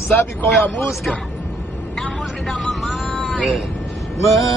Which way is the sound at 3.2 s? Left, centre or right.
Left.